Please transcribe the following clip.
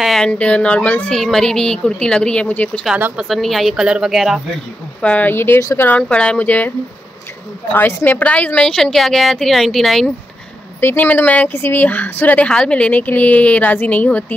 And normal सी मरी हुई कुर्ती लग रही है मुझे, कुछ ज़्यादा पसंद नहीं आई ये कलर वगैरह। पर ये 150 के अराउंड पड़ा है मुझे और इसमें प्राइस मेंशन किया गया है 399। तो इतने में तो मैं किसी भी सूरत हाल में लेने के लिए राज़ी नहीं होती।